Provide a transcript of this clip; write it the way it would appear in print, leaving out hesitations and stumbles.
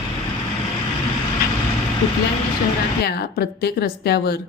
कुठल्याही शहरातल्या प्रत्येक रस्त्यावर.